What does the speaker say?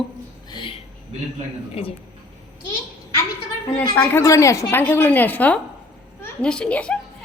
এই যে। কি আমি তোমার মানে পাংখাগুলো নিয়ে আসো, পাংখাগুলো নিয়ে আসো, নিয়ে আসো, নিয়ে আসো।